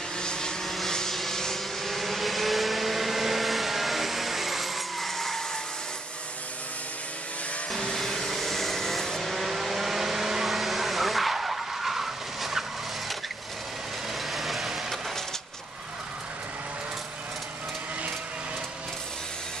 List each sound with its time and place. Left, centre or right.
0.2 s vehicle: centre
0.7 s vehicle: centre
7.7 s vehicle: centre
14.3 s vehicle: centre